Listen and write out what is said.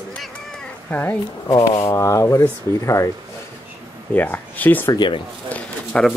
Hi. Aw, what a sweetheart. Yeah, she's forgiving. Out of